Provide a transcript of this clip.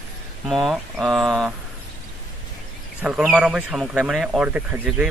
Mo salkolma romwi samung khlaimani ordek khaijagwi.